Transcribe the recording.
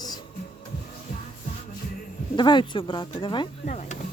Давай оцю брати, давай. Давай.